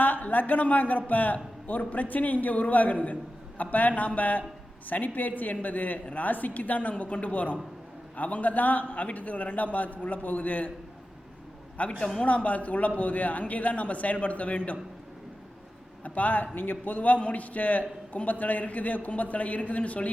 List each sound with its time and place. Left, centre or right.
0.0 s a man's voice: left
11.8 s a man's voice: left
16.0 s a man's voice: left